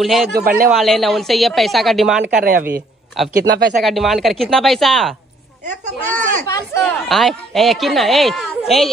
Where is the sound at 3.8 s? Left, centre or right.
Centre.